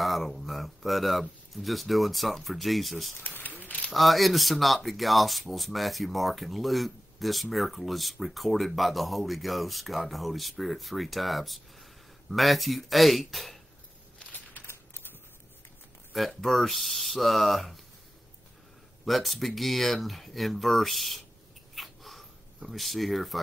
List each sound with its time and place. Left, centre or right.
0.0 s speech: centre
3.3 s a sound: left
3.9 s speech: centre
16.1 s speech: centre
19.0 s speech: centre
21.7 s a sound: centre